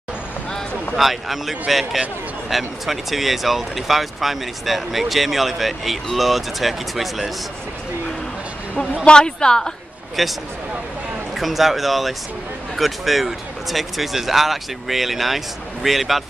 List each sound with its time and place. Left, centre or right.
0.9 s speech: centre
9.0 s a woman's voice: centre
10.2 s speech: centre